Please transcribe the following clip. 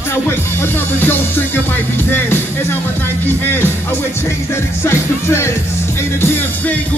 Now wait, another dose and you might be dead. And I'm a Nike head. I wear chains that excite the feds. Ain't a damn thing.